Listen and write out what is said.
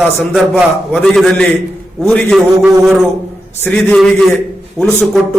ಸಂದರ್ಭ ಒದಗಿದಲ್ಲಿ ಊರಿಗೆ ಹೋಗುವವರು ಶ್ರೀದೇವಿಗೆ ಉಲುಸು ಕೊಟ್ಟು.